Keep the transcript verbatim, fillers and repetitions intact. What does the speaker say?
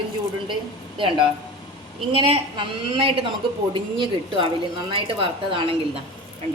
ചൂടുണ്ട്. ഇത് കണ്ടോ, ഇങ്ങനെ നന്നായിട്ട് നമുക്ക് പൊടിഞ്ഞ് കിട്ടും അവിൽ, നന്നായിട്ട് വറുത്തതാണെങ്കിൽ. ഇതാ കണ്ടോ.